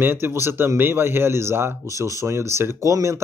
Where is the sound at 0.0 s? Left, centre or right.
Right.